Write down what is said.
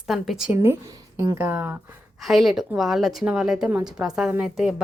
అనిపించింది. ఇంకా హైలైట్ వాళ్ళు వచ్చిన వాళ్ళైతే మంచి ప్రసాదం అయితే.